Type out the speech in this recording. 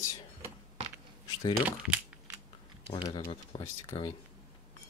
Штырек, вот этот вот пластиковый.